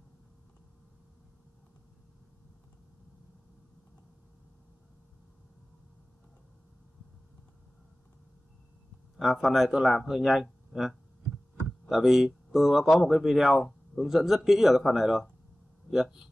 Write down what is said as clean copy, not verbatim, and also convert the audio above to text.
Phần này tôi làm hơi nhanh nha. Tại vì tôi đã có một cái video hướng dẫn rất kỹ ở cái phần này rồi. Yeah.